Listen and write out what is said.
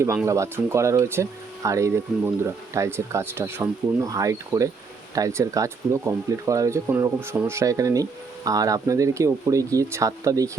Bangla bathroom করা রয়েছে। আর এই দেখুন বন্ধুরা, টাইলসের কাজটা সম্পূর্ণ হাইট করে টাইলসের কাজ পুরো কমপ্লিট করা রয়েছে, কোনো রকম সমস্যা এখানে নেই। আর আপনাদেরকে ওপরে গিয়ে ছাদটা দেখিয়ে।